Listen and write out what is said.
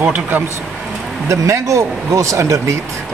Water comes, the mango goes underneath.